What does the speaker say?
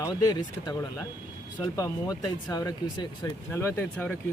ಯಾವುದೇ ರಿಸ್ಕ್ ತಗೊಳ್ಳಲ್ಲ. ಸ್ವಲ್ಪ 35,000 ಕ್ಯೂಸೆಕ್, ಸಾರಿ, 45,000.